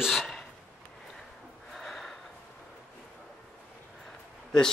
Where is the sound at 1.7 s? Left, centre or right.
Centre.